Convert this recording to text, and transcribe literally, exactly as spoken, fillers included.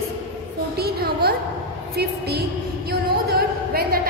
fourteen hour fifty. You know that when the